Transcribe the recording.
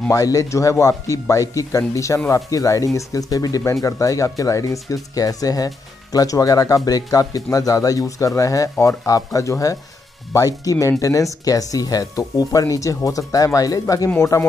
Mileage जो है वो आपकी बाइक की कंडीशन और आपकी राइडिंग स्किल्स पे भी डिपेंड करता है कि आपके राइडिंग स्किल्स कैसे हैं, क्लच वगैरह का, ब्रेक का आप कितना ज़्यादा यूज़ कर रहे हैं और आपका जो है बाइक की मेंटेनेंस कैसी है। तो ऊपर नीचे हो सकता है माइलेज, बाकी मोटा